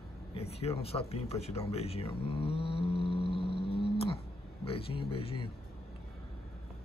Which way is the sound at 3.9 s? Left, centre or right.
Centre.